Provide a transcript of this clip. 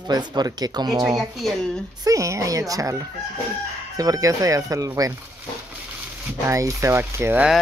Pues porque como... Hecho ya aquí el... Sí, ahí échalo. Sí, porque ese ya es el bueno. Ahí se va a quedar.